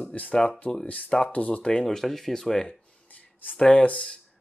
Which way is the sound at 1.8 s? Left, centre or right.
Centre.